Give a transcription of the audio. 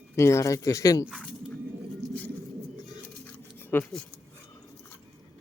มีอะไรเกิดขึ้น?